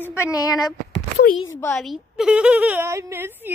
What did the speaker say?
Banana, please, buddy. I miss you.